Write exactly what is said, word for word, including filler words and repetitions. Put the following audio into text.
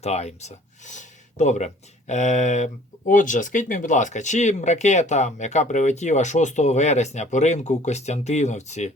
Таймса. Добре. Е, отже, скажіть мені, будь ласка, чим ракета, яка прилетіла шостого вересня по ринку у Костянтиновці,